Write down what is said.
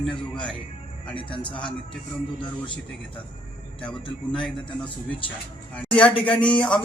करण्याजोगा आहे आणि त्यांचा हा नित्यक्रम जो दरवर्षी ते घेतात, त्याबद्दल पुन्हा एकदा त्यांना शुभेच्छा आणि या ठिकाणी आम्ही.